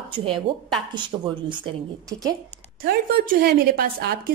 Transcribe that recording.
जो है वो पैकिश का वर्ड यूज करेंगे, ठीक है। थर्ड वर्ड जो है मेरे पास आपके।